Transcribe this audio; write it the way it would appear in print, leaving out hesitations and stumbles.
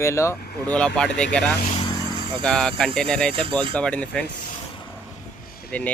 హైవేలో ఉడుగులపాడు దగ్గర ఒక కంటైనర్ అయితే బోల్తా పడింది ఫ్రెండ్స్. ఇది.